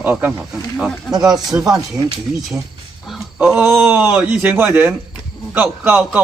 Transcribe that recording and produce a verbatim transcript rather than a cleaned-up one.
哦，刚好刚好啊。那个吃饭钱给一千。哦，一千块钱，够够够。